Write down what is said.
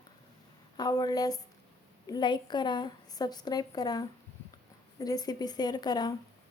आवडल्यास लाईक करा, सबस्क्राईब करा, रेसिपी शेअर करा.